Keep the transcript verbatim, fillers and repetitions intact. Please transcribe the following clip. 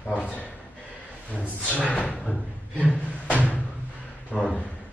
Acht, eins, zwei, drei, vier, fünf, neun.